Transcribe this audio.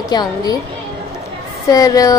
के आऊँगी। फिर।